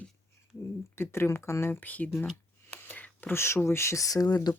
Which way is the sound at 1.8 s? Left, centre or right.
Left.